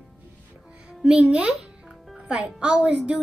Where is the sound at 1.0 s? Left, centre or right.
Right.